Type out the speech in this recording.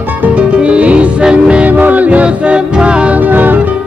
Y se me volvió cebada.